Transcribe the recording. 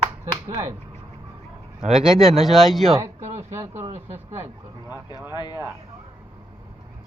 Subscribe. હવે કહી દે, નશો આવી ગયો. લાઈક કરો, શેર કરો અને સબસ્ક્રાઇબ કરો. ના કહેવાય યાર.